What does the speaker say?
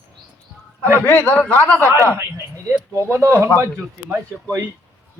আরে বে দাদা দাদা একটা। রে তবন হনবাই জুতি মাইছে কই।